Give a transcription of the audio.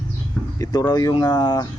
Ito raw yung